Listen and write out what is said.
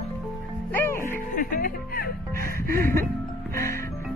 네.